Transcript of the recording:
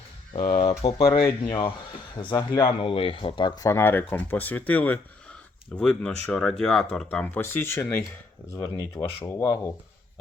Попередньо заглянули, отак фонариком посвітили. Видно, що радіатор там посічений. Зверніть вашу увагу.